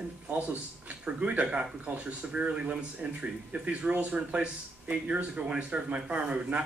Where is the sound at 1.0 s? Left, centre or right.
Right.